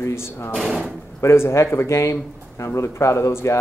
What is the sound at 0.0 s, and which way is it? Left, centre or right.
Speech, left.